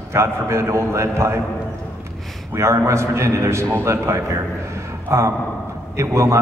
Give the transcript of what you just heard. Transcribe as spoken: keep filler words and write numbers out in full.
God forbid, old lead pipe. We are in West Virginia, there's some old lead pipe here. Um, it will not.